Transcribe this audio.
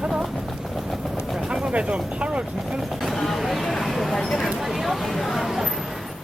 하다. 한국에 좀 8월 중순.